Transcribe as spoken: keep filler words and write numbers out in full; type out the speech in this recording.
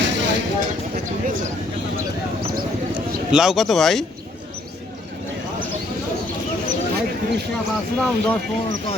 লাউ কত ভাই? তিরিশ টাকা পাচ্ছিলাম, দশ পনেরো।